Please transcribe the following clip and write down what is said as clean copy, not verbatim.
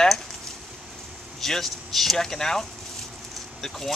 Just checking out the corn.